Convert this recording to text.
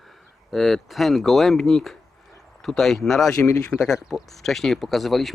Ten gołębnik. Tutaj na razie mieliśmy, tak jak wcześniej pokazywaliśmy,